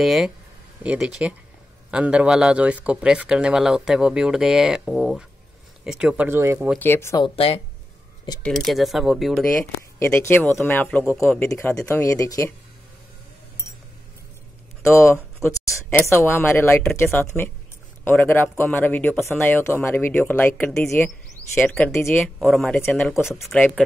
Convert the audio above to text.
गए है। ये देखिए अंदर वाला जो इसको प्रेस करने वाला होता है वो भी उड़ गया है, और इसके ऊपर जो एक वो केप सा होता है स्टील के जैसा वो भी उड़ गया है। ये देखिए, वो तो मैं आप लोगों को अभी दिखा देता हूँ। ये देखिए, तो कुछ ऐसा हुआ हमारे लाइटर के साथ में। और अगर आपको हमारा वीडियो पसंद आया हो तो हमारे वीडियो को लाइक कर दीजिए, शेयर कर दीजिए और हमारे चैनल को सब्सक्राइब कर।